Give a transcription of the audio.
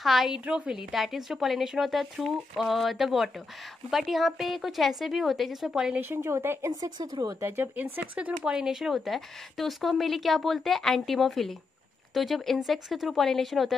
Hydrophily, that is जो pollination होता है through the water. But यहाँ पे कुछ ऐसे भी होते हैं जिसमें पॉलिनेशन जो होता है इंसेक्ट्स के थ्रू होता है। जब इंसेक्ट्स के थ्रू पॉलिनेशन होता है तो उसको हम मेनली क्या बोलते हैं, एंटीमोफिली। तो जब इंसेक्ट्स के थ्रू पॉलिनेशन होता है।